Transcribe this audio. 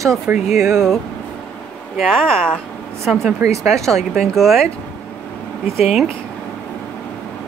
For you. Yeah, something pretty special. You've been good? You think?